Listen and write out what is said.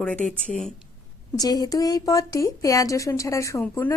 করে দিচ্ছি। যেহেতু এই পদটি পেঁয়াজ রসুন ছাড়া সম্পূর্ণ।